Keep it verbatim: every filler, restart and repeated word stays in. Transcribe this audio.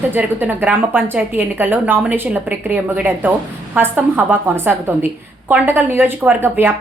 జరుగుతున్న గ్రామ పంచాయతీ ఎన్నికల్లో నామినేషన్ల ప్రక్రియ ముగియడంతో హస్తం హవా కొనసాగుతోంది. కొండకల్ నియోజకవర్గ వ్యాప్త.